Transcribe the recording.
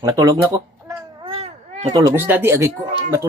Matulog na ko. Matulog na si Daddy. Agay ko. Matulog.